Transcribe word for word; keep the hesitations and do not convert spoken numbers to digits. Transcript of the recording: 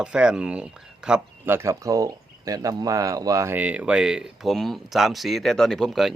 แฟนครับนะครับเขาแนะนำมาว่าให้ไว้ผมสามสี แต่ตอนนี้ผมก็